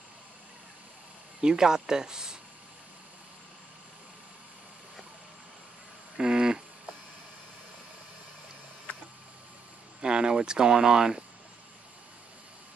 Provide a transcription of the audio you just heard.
You got this. I don't know what's going on.